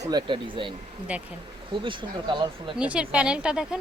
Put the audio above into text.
ফুল একটা ডিজাইন। দেখেন খুবই সুন্দর কালারফুল একটা নিচের প্যানেলটা দেখেন।